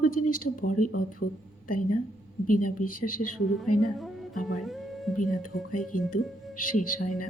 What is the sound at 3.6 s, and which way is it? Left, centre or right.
Speech, left.